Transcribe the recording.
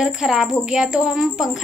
ख़राब हो गया तो हम पंखा।